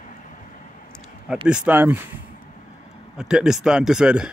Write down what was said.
At this time, I take this time to say